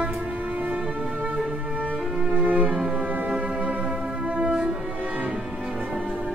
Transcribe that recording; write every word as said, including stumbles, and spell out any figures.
(no speech)